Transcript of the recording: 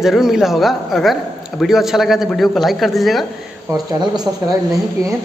ज़रूर मिला होगा। अगर वीडियो अच्छा लगा तो वीडियो को लाइक कर दीजिएगा और चैनल को सब्सक्राइब नहीं किए हैं।